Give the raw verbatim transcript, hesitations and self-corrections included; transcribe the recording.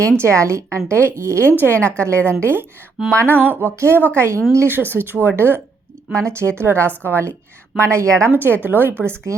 ఏం చేయాలి అంటే ఏం చేయనక్కర్లేదండి. మనం ఒకే ఒక English switch word మన చేతిలో రాసుకోవాలి. మన ఎడమ చేతిలో ఇప్పుడు స్క్రీన్.